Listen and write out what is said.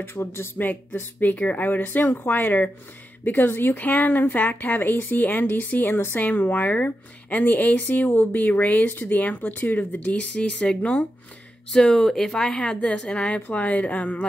Which will just make the speaker, I would assume, quieter, because you can, in fact, have AC and DC in the same wire, and the AC will be raised to the amplitude of the DC signal. So if I had this and I applied,